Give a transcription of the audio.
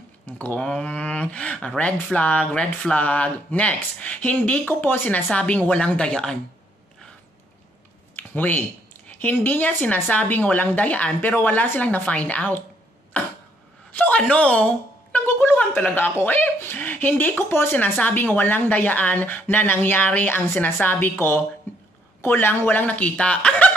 Red flag, red flag. Next, hindi ko po sinasabing walang dayaan. Wait, hindi niya sinasabing walang dayaan pero wala silang na-find out. So ano? Naguguluhan talaga ako eh. Hindi ko po sinasabing walang dayaan na nangyari, ang sinasabi ko, kulang walang nakita.